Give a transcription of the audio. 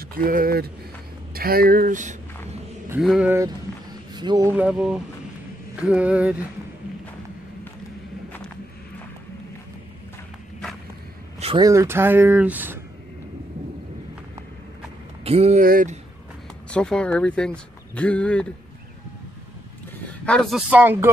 Good. Tires, good. Fuel level, good. Trailer tires, good. So far, everything's good. How does the song go?